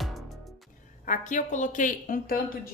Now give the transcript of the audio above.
Aqui eu coloquei um tanto de